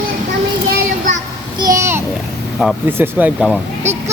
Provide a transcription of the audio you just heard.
Kami yellow bucket. Yeah. Please subscribe kamo.